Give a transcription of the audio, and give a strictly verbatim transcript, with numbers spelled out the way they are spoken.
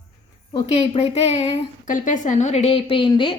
Okay, ఇప్పుడైతే కలిపేసాను, ready అయిపోయింది.